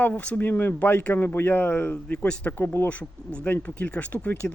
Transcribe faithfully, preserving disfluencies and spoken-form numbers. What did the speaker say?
Своїми байками, бо я якось тако було, що в день по кілька штук викидав.